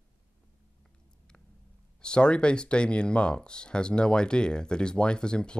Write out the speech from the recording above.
Surrey-based Damien Marks has no idea that his wife has employed